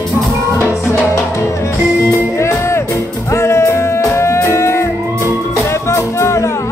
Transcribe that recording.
Allez, c'est maintenant là.